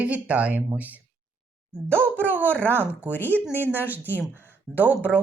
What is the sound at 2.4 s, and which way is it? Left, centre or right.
Speech, left.